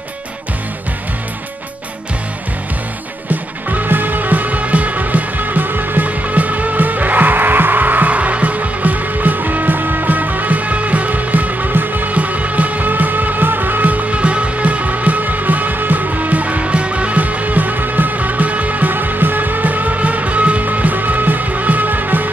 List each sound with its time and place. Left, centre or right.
3.3 s music: right